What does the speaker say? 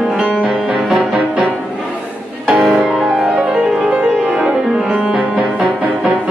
(no speech)